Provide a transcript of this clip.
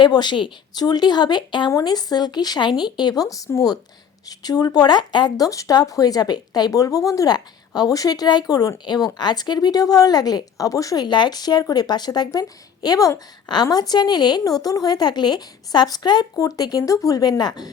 বসে চুলটি হবে এমনই সিল্কি, শাইনি এবং স্মুথ, চুল পড়া একদম স্টপ হয়ে যাবে। তাই বলবো বন্ধুরা, অবশ্যই ট্রাই করুন এবং আজকের ভিডিও ভালো লাগলে অবশ্যই লাইক, শেয়ার করে পাশে থাকবেন এবং আমার চ্যানেলে নতুন হয়ে থাকলে সাবস্ক্রাইব করতে কিন্তু ভুলবেন না।